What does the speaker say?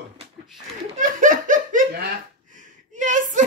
Jack. Yes.